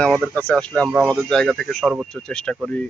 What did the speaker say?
আমাদের কাছে আসলে আমরা আমাদের জায়গা থেকে সর্বোচ্চ চেষ্টা করি।